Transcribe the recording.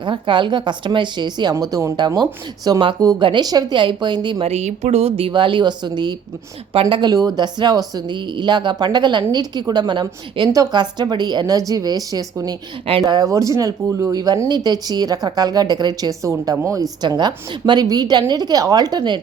రకరకాలుగా కస్టమైజ్ చేసి అమ్ముతూ ఉంటాము. సో మాకు గణేష్ చవితి అయిపోయింది, మరి ఇప్పుడు దివాళీ వస్తుంది, పండగలు, దసరా వస్తుంది. ఇలాగా పండగలన్నిటికీ కూడా మనం ఎంతో కష్టపడి ఎనర్జీ వేస్ట్ చేసుకుని అండ్ ఒరిజినల్ పూలు ఇవన్నీ తెచ్చి రకరకాలుగా డెకరేట్ చేస్తూ ఉంటాము ఇష్టంగా. మరి వీటన్నిటికీ ఆల్టర్నేట్.